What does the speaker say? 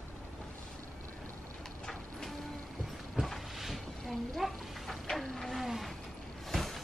第二咧。